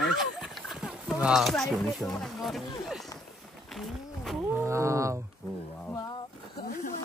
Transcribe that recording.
Wow. Wow.